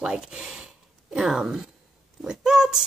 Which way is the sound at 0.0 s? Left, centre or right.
Centre.